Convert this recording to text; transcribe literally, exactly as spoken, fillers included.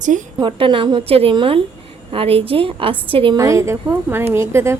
ঝড়টার নাম হচ্ছে রেমাল। আর এই যে আসছে রেমাল, দেখো মানে মেঘটা দেখো।